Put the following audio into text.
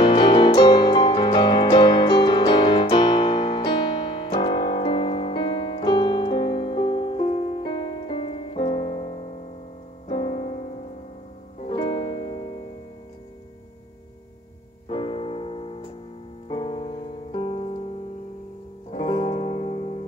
(no speech)